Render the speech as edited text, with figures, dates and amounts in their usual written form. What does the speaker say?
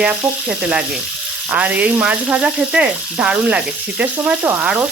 ব্যাপক খেতে লাগে। আর এই মাছ ভাজা খেতে দারুণ লাগে, শীতের সময় তো আরও।